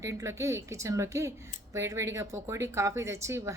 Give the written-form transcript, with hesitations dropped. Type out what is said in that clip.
ఇంట్లోకి కిచెన్లోకి వేడివేడిగా పకోడీ కాఫీ తెచ్చి.